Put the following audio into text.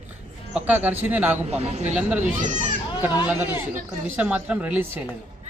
పక్కా కరిచింది నాగంపాము. వీళ్ళందరూ చూసారు, ఇక్కడ వాళ్ళందరూ చూసారు, కానీ విషయం మాత్రం రిలీజ్ చేయలేదు.